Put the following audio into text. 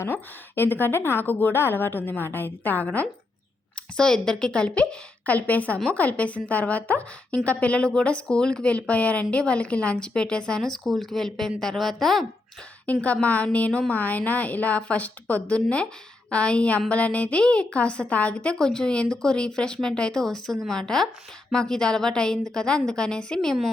ఎందుకంటే నాకు కూడా అలవాటు ఉంది మాట ఇది తాగడం. సో ఇద్దరికి కలిపేసాము. కలిపేసిన తర్వాత ఇంకా పిల్లలు కూడా స్కూల్కి వెళ్ళిపోయారండి. వాళ్ళకి లంచ్ పెట్టేశాను. స్కూల్కి వెళ్ళిపోయిన తర్వాత ఇంకా నేను మా ఆయన ఇలా ఫస్ట్ పొద్దున్నే ఈ అంబలి అనేది కాస్త తాగితే కొంచెం ఎందుకో రీఫ్రెష్మెంట్ అయితే వస్తుందన్నమాట. మాకు ఇది అలవాటు అయింది కదా, అందుకనేసి మేము.